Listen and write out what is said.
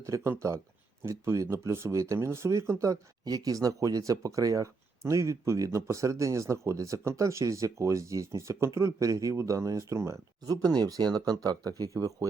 Три контакти. Відповідно, плюсовий та мінусовий контакт, які знаходяться по краях. Ну і відповідно посередині знаходиться контакт, через якого здійснюється контроль перегріву даного інструменту. Зупинився я на контактах, які виходять.